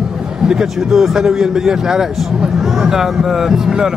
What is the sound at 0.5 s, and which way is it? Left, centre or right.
Speech, centre.